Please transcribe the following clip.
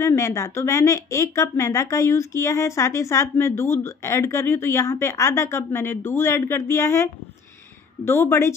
मैदा। तो मैंने 1 कप मैदा का यूज़ किया है। साथ ही साथ मैं दूध ऐड कर रही हूँ, तो यहाँ पे आधा कप मैंने दूध ऐड कर दिया है। 2 बड़े